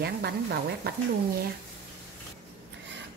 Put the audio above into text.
Dán bánh và quét bánh luôn nha.